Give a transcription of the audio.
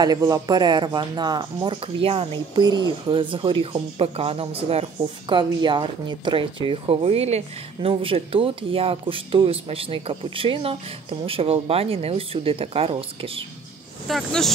Далі була перерва на моркв'яний пиріг з горіхом пеканом зверху в кав'ярні третьої хвилі. Ну, вже тут я куштую смачний капучино, тому що в Албанії не усюди така розкіш. Так, ну.